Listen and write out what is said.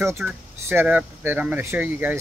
Filter setup that I'm going to show you guys.